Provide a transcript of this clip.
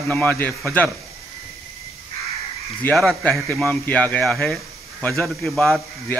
नमाज फजर ज़ियारत का एहतमाम किया गया है। फजर के बाद।